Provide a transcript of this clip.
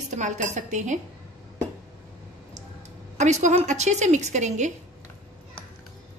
इस्तेमाल कर सकते हैं। अब इसको हम अच्छे से मिक्स करेंगे।